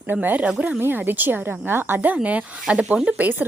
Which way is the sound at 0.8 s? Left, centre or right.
Right.